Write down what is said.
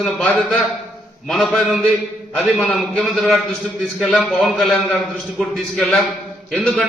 బాధ్యత మన పైన ఉంది. అది మన ముఖ్యమంత్రి గారి దృష్టికి తీసుకెళ్లాం, పవన్ కళ్యాణ్ గారి దృష్టికి కూడా తీసుకెళ్లాం. ఎందుకంటే